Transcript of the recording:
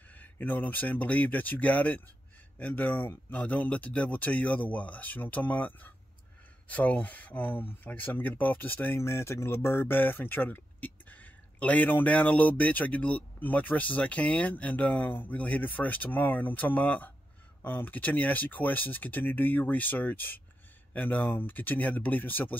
You know what I'm saying? Believe that you got it. And no, don't let the devil tell you otherwise. You know what I'm talking about? So, like I said, I'm gonna get up off this thing, man. Take me a little bird bath and try to lay it on down a little bit. Try to get a little much rest as I can. And we're gonna hit it fresh tomorrow. You know what I'm talking about? Continue to ask your questions. Continue to do your research. And continue to have the belief in yourself.